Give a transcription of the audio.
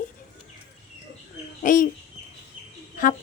এই হাফ।